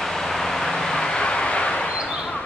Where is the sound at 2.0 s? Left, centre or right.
Right.